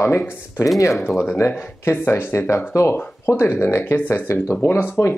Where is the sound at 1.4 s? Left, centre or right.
Left.